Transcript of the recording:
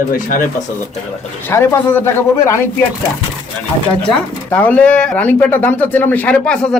ভাই 5,500 টাকা রাখা যাবে। 5,500 টাকা পড়বে রানিং পেয়ারটা। আচ্ছা আচ্ছা, তাহলে রানিং পেয়ারটার দাম চাচ্ছেন আপনি 5,500।